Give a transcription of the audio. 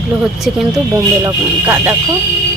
এগুলো হচ্ছে কিন্তু বোম্বে লঙ্কা, দেখো।